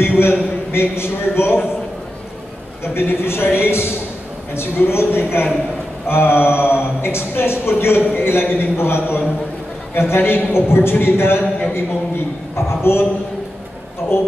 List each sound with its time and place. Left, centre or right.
0.0 s a man's voice: left
2.8 s speech: left
12.5 s a man's voice: left
14.1 s speech: left